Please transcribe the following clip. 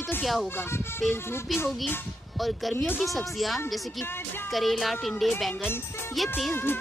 तो क्या होगा, तेज़ धूप भी होगी और गर्मियों की सब्जियां जैसे कि करेला, टिंडे, बैंगन, ये तेज़ धूप।